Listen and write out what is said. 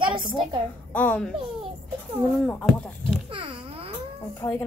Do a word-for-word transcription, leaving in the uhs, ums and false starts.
Got a sticker. Um, no, no, no, I want that. I'm probably gonna.